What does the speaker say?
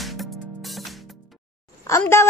Ahmedabad.